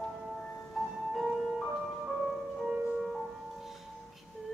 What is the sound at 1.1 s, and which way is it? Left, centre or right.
Music, centre.